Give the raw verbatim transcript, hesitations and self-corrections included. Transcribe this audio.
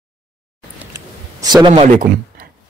السلام عليكم.